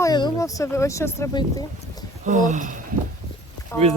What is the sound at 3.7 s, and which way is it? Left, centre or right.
Speech, centre.